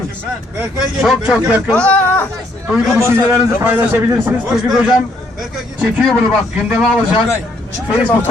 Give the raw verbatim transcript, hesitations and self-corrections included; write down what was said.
Çok çok yakın. Duygu düşüncelerinizi paylaşabilirsiniz. Tevfik Hocam çekiyor bunu, bak gündeme alacak. Facebook.